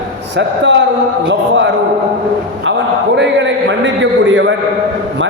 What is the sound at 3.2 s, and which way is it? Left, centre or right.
A man's voice, right.